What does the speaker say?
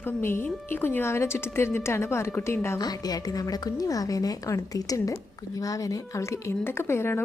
അപ്പം മെയിൻ ഈ കുഞ്ഞുവാവനെ ചുറ്റിത്തിരിഞ്ഞിട്ടാണ് പാറുക്കുട്ടി ഉണ്ടാവുക. ആട്ടിയാട്ടി നമ്മുടെ കുഞ്ഞുവാവേനെ ഉണർത്തിയിട്ടുണ്ട്. കുഞ്ഞുവാവേനെ അവൾക്ക് എന്തൊക്കെ പേരാണോ